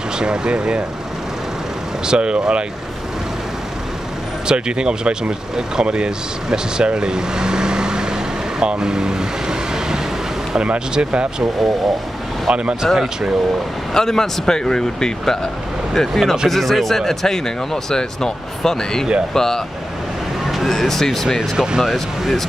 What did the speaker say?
Interesting idea, yeah. So do you think observational comedy is necessarily unimaginative, perhaps, or unemancipatory, or unemancipatory would be better. Yeah, you know, because it's entertaining. I'm not saying it's not funny, but it seems to me it's got no, it's